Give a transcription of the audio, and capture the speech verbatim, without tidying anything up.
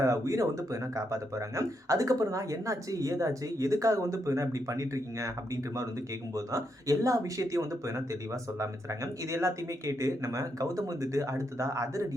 உயிரை வந்து பார்த்தீங்கன்னா காப்பாற்ற போறாங்க. அதுக்கப்புறம் தான் என்னாச்சு ஏதாச்சு எதுக்காக வந்து பார்த்தீங்கன்னா இப்படி பண்ணிட்டு இருக்கீங்க அப்படின்ற மாதிரி வந்து கேட்கும்போது தான் எல்லா விஷயத்தையும் வந்து பார்த்தீங்கன்னா தெளிவாக சொல்ல ஆரம்பிச்சுறாங்க. இது எல்லாத்தையுமே கேட்டு நம்ம கௌதம் வந்துட்டு அடுத்ததா அதிரடி.